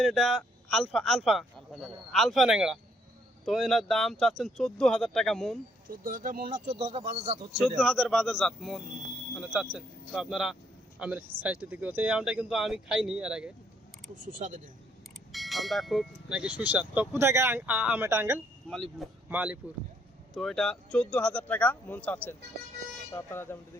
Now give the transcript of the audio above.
এটা alpha alpha alpha ন্যাংড়া। তো এনার দাম চাচ্ছেন 14,000 টাকা মন। 14,000 মন না, 14,000 বাজার জাত হচ্ছে। 14,000 বাজার জাত মন মানে চাচ্ছেন। তো আপনারা আমের সাইজটা দেখতে পাচ্ছেন। এই আমটা কিন্তু আমি খাইনি এর আগে। খুব সুস্বাদু এটা। আমটা খুব নাকি সুস্বাদ। তো কোথায় আম এটা আঙ্কেল? মালিপুর। মালিপুর। তো এটা 14,000 টাকা মন চাচ্ছেন। তো আপনারা যেমনটা।